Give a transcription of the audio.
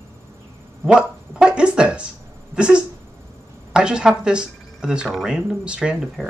What is this? This is... I just have this random strand of hair.